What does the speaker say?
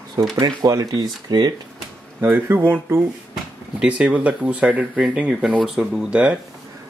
So print quality is great. Now if you want to disable the two-sided printing, you can also do that.